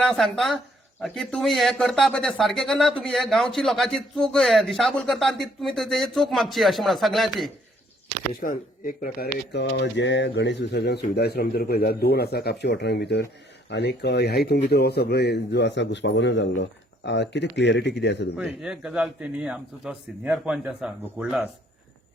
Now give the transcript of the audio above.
सांगता की तुमी हे करता पळय ते सारकें करना, तुमी हे गांवची लोकांची चूक दिशाभूल करता आनी ती तुमी तेजी चूक मागची अशें म्हणून सगळ्यांची. शशिकांत, एक प्रकारे एक जे गणेश विसर्जन सुविधा आश्रम जर पळयता, दोन आसा कापशी वाठारां भितर आनीक ह्या हितून भितर हो सगळो जो आसा घुस्पागोंदळ जाल्लो, कितें क्लियरिटी कितें आसा तुमची? पळय, एक गजाल तेणी आमचो जो सिनियर पंच आसा गोकुळदास.